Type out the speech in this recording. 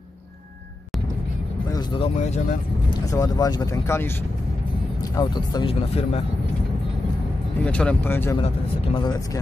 My już do domu jedziemy. Załadowaliśmy ten kalisz. Auto odstawiliśmy na firmę. I wieczorem pojedziemy na te Wysokie Mazowieckie.